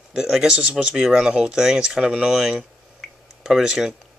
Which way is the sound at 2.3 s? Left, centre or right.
Centre.